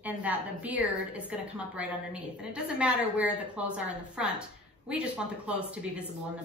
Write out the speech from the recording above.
And that the beard is going to come up right underneath. And it doesn't matter where the clothes are in the front, we just want the clothes to be visible in the